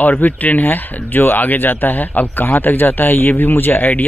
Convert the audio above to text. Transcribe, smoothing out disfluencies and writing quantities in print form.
और भी ट्रेन है जो आगे जाता है, अब कहाँ तक जाता है ये भी मुझे आइडिया।